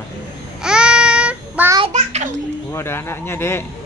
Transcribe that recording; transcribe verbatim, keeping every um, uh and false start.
Ah, badai. Oh, ada anaknya, Dek.